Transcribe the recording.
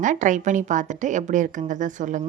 Try பண்ணி பார்த்துட்டு எப்படி இருக்குங்கிறத சொல்லுங்கள்.